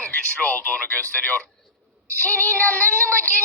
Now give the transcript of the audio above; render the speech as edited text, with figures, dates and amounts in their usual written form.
Güçlü olduğunu gösteriyor. Senin ananı bacını.